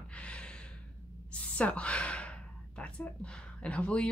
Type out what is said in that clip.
So that's it. And hopefully you